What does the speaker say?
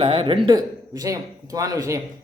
ரெண்டு விஷயம் முக்கியமான விஷயம்.